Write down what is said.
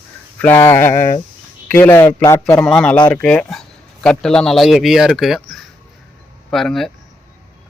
கீழே பிளாட்ஃபார்ம்லாம் நல்லாயிருக்கு. கட்டெல்லாம் நல்லா ஹெவியாக இருக்குது பாருங்கள்.